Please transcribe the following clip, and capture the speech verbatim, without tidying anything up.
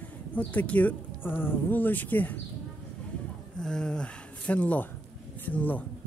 От такі е, вулички е, Фенло. Фенло.